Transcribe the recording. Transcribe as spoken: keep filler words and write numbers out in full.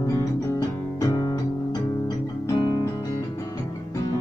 (no speech)